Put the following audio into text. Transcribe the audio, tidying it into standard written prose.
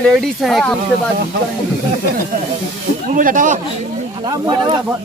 Ladies हैं, एक से बातचीत करेंगे।